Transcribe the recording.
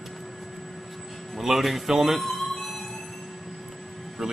When loading filament,